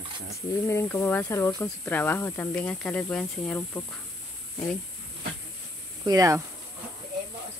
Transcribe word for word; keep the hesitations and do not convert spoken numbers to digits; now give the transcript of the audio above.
Sí, miren cómo va Salvador con su trabajo también. Acá les voy a enseñar un poco. Miren. Cuidado.